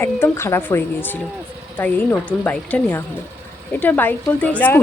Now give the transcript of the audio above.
একদম খারাপ হয়ে গিয়েছিল, তাই এই নতুন বাইকটা নেওয়া হলো। এটা বাইক বলতে।